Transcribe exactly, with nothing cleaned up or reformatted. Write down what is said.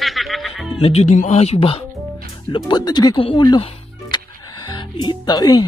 Na jud ni maayo ba? Labad na jud kay kong ulo. Ita eh.